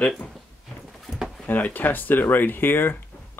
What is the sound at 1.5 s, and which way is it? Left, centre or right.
Speech, left.